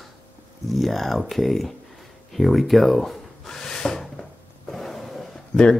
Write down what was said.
Yeah, okay. Here we go. There.